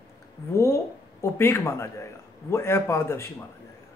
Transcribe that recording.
वो ओपेक माना जाएगा, वो अपारदर्शी माना जाएगा।